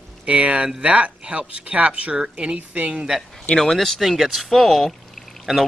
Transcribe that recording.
And that helps capture anything that, you know, when this thing gets full and the